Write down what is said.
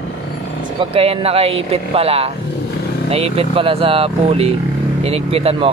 Kasi pagka yan nakaipit pala, naipit pala sa pulley, inigpitan mo.